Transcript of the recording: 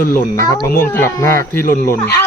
หล่นๆนะครับมะม่วงตลับนาคที่หล่นๆ